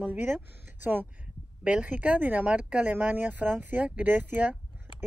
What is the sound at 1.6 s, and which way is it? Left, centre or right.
Speech, right.